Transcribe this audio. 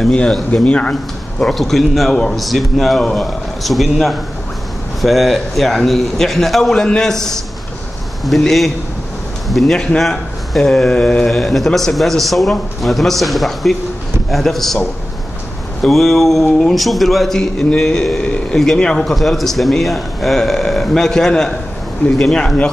الإسلامية جميعا اعتقلنا وعذبنا وسجلنا. فيعني إحنا أولى الناس بالايه؟ بان إحنا نتمسك بهذه الثورة ونتمسك بتحقيق أهداف الثورة. ونشوف دلوقتي ان الجميع هو كتيارات إسلامية، ما كان للجميع ان.